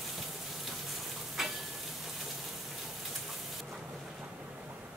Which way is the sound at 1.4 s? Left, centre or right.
Centre.